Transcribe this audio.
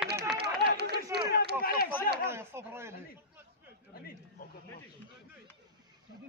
صفر.